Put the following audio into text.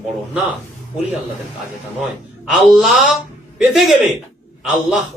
বড় না, ওলি আল্লাহদের কাজ এটা নয়। আল্লাহ পেতে গেলে আল্লাহ।